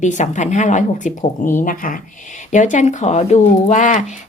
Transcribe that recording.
ปี 2566 นี้นะคะ เดี๋ยวอาจารย์ขอดูว่า